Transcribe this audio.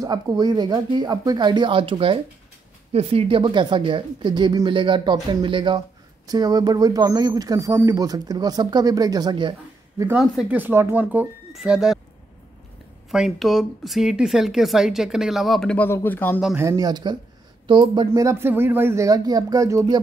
आपको वही रहेगा कि आपको एक आइडिया आ चुका है कि CET आपका कैसा गया है, कि JB मिलेगा, टॉप 10 मिलेगा, ठीक है। बट वही प्रॉब्लम है कि कुछ कंफर्म नहीं बोल सकते because सबका पेपर एक जैसा गया है। We can't say कि स्लॉट 1 को फ़ायदा है। फाइन। तो CET cell के साइट चेक करने के अलावा अपने पास और कुछ काम धाम है नहीं आजकल तो। बट मेरा आपसे वही एडवाइस रहेगा कि आपका जो भी।